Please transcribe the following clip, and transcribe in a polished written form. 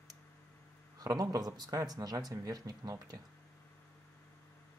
Хронограф запускается нажатием верхней кнопки.